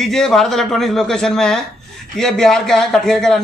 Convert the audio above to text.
DJ Bharat electronics location में है। ये बिहार का है, कटिहार का।